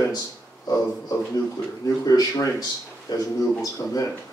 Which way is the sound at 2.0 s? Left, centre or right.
Left.